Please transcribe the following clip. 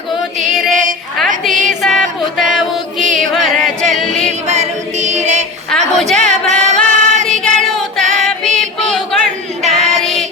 ತೀರೆ ಅಬ್ದಿ ಸಪುತ ಉಕ್ಕಿ ಹೊರ ಚೆಲ್ಲಿ ಬರುತ್ತೀರೆ. ಅಬುಜ ಭವಾದಿಗಳು ತಪ್ಪಿಪುಗೊಂಡಾರಿ.